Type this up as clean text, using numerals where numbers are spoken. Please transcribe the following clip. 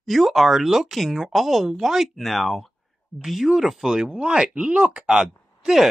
You are looking all white now. Beautifully white. Look at this.